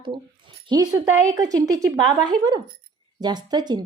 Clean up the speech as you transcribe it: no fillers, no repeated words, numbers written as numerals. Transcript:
ही सुद्धा एक चिंतेची बाब आहे बरं. जास्त चिंता.